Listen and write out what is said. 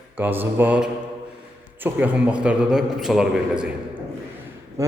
Qazı var. Çox yaxın vaxtlarda da kupçalar veriləcək. Və